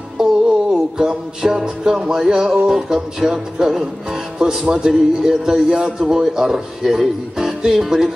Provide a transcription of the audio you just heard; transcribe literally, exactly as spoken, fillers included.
О, Камчатка моя, о, Камчатка, посмотри, это я твой Орфей. Ты прекрасна.